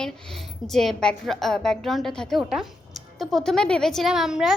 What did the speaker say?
যে ব্যাকগ্রাউন্ডটা থাকে ওটা। তো প্রথমে ভেবেছিলাম আমরা।